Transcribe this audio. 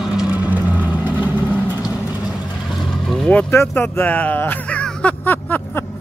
Вот это да!